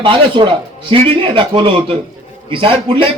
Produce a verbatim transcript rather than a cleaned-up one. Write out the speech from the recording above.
बागा सोडा, शिर्डीने दाखवलं होतं की साहेब, कुठल्याही.